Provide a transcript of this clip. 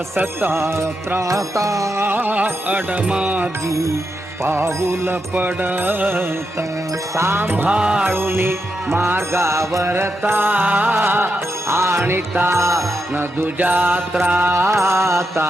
सता त्राता अडमागी पाऊल पडता. सांभाळूनी मार्गावरता आणिता न दुजा त्राता.